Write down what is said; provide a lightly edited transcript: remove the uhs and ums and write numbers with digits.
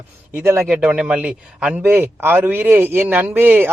இதெல்லாம் கேட்ட உடனே மல்லி, அன்பே ஆறு உயிரே என் அன்பே.